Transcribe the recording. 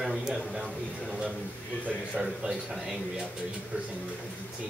When you guys were down 18-11, it looked like you started to play kind of angry out there. You personally, the team.